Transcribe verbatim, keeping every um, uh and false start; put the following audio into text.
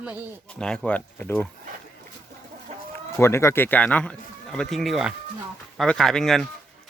ไหนขวดไปดู ขวดนี้ก็เกะกะเนาะเอาไปทิ้งดีกว่า เอาไปขายเป็นเงิน